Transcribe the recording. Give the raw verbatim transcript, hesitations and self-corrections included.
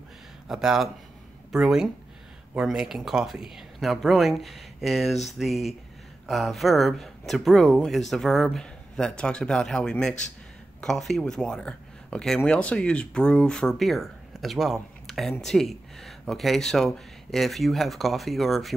About brewing or making coffee. Now, brewing is the uh, verb, to brew is the verb that talks about how we mix coffee with water. Okay, and we also use brew for beer as well, and tea. Okay, so if you have coffee or if you